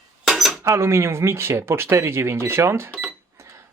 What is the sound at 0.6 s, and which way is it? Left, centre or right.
Speech, right.